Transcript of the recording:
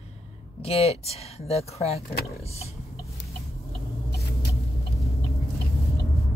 Get the crackers.